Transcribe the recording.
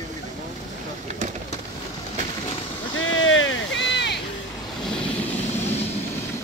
화이팅!